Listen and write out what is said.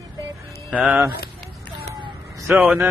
So, and then.